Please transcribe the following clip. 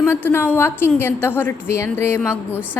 ಮತ್ತು ನಾವು ವಾಕಿಂಗ್ ಅಂತ ಹೊರಟ್ವಿ. ಅಂದರೆ ಮಗು.